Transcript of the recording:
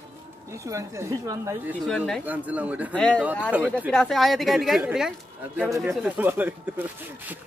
Tissue নাই, tissue নাই। আর এটা কি আছে? আয় এদিকে, এদিকে, এদিকে।